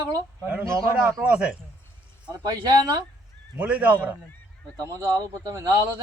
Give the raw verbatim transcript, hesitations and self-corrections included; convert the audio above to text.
આકડો? એનું નામ જ આકડો છે. અને પૈસા એના? હું લઈ જાઉં પરા. તો તમે તો આલો, પણ તમે ના આલો.